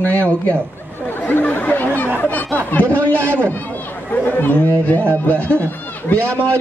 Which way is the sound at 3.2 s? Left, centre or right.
Right.